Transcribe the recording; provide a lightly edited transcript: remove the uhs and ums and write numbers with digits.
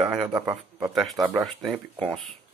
Já dá para testar Brastemp e Consul.